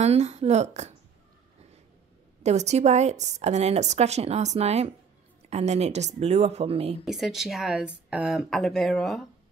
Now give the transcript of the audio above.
Look, there was 2 bites and then I ended up scratching it last night and then it just blew up on me. She said she has aloe vera.